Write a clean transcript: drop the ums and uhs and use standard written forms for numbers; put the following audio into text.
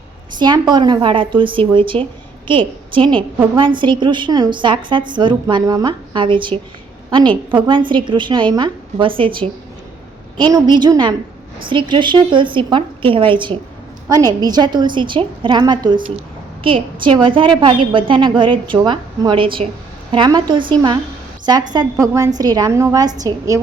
શ્યામ પર્ણવાળા તુલસી હોય છે કે જેને ભગવાન શ્રી કૃષ્ણનું સાક્ષાત સ્વરૂપ માનવામાં આવે છે અને ભગવાન શ્રી કૃષ્ણ એમાં વસે છે. એનું બીજું નામ શ્રી કૃષ્ણ તુલસી પણ કહેવાય છે. અને બીજા તુલસી છે રામા તુલસી, કે જે વધારે ભાગે બધાના ઘરે જ જોવા મળે છે. રામા તુલસીમાં સાક્ષાત ભગવાન શ્રી રામનો વાસ છે એવું.